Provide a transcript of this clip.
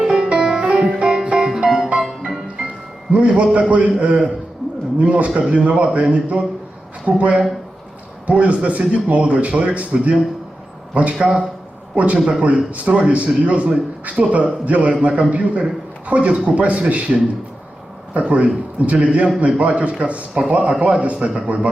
Ну и вот такой немножко длинноватый анекдот. В купе поезда сидит молодой человек, студент, в очках, очень такой строгий, серьезный, что-то делает на компьютере. Входит в купе священник. Такой интеллигентный батюшка с окладистой такой.